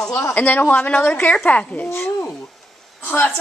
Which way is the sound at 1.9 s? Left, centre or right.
Left.